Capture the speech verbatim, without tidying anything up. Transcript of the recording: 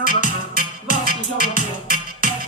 Vasco joga.